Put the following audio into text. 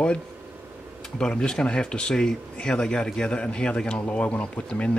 But I'm just going to have to see how they go together and how they're going to lie when I put them in.